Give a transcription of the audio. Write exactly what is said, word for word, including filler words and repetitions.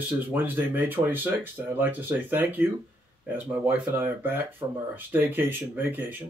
This is Wednesday, May twenty-sixth. I'd like to say thank you as my wife and I are back from our staycation vacation.